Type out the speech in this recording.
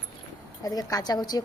এদিকে কাচাকুচি।